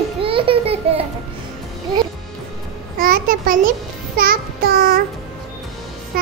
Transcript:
ஆட்டை பண்ணி சாப்பிட்டோம்.